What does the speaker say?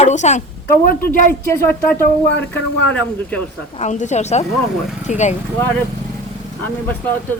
वाढवू सांग. कव तुझ्या इच्छेच होता तो वाढ कर, वाढ आमच्या वर्षात. औंधच्या वर्षात. हो. ठीक आहे. वाढत आम्ही बसला होतो.